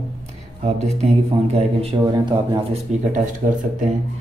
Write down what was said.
आप देखते हैं कि फ़ोन के आइकन शो हो रहे हैं, तो आप यहाँ से स्पीकर टेस्ट कर सकते हैं।